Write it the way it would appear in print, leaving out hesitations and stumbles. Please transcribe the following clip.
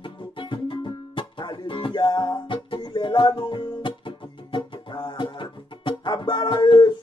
Hallelujah, ilẹ̀ lánú, ilẹ̀ lánú, agbára Èṣù.